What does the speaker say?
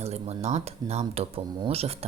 Лимонад нам допоможе.